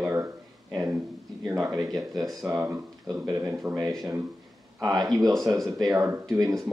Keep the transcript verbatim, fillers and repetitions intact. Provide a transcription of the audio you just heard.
And you're not gonna get this um, little bit of information. Uh, eWheel says that they are doing this.